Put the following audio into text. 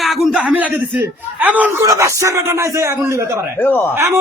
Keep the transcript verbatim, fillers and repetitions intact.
আগুনটা আমি লাগিয়ে দিছি, এমন কোন ব্যবসার বেটা নাই যে আগুন লিভাতে পারে। এমন।